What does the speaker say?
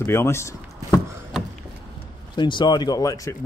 To be honest. So inside you've got electric